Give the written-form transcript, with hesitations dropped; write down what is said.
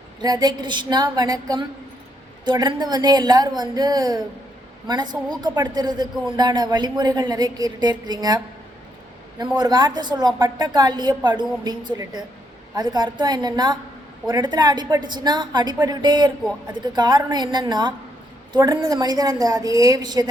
ராதே கிருஷ்ணா, வணக்கம். தொடர்ந்து வந்து எல்லாரும் வந்து மனசை ஊக்கப்படுத்துறதுக்கு உண்டான வழிமுறைகள் நிறைய கேட்டுகிட்டே இருக்கிறீங்க. நம்ம ஒரு வார்த்தை சொல்லுவோம், பட்ட கால்லையே படும் அப்படின்னு சொல்லிட்டு. அதுக்கு அர்த்தம் என்னென்னா, ஒரு இடத்துல அடிபட்டுச்சுன்னா அடிபட்டுக்கிட்டே இருக்கும். அதுக்கு காரணம் என்னென்னா, தொடர்ந்து அந்த மனிதன் அந்த அதே விஷயத்தை.